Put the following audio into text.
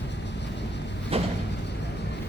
(no speech)